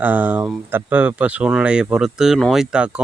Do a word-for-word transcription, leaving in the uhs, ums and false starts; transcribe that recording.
தட்பவெப்ப சூழ்நிலையை பொறுத்து நோய் தாக்கம்.